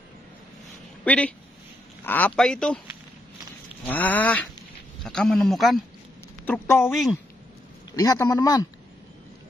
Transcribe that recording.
Widih, apa itu? Wah, kakak menemukan truk towing. Lihat teman-teman.